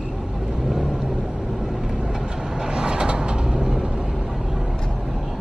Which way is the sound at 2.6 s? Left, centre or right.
Right.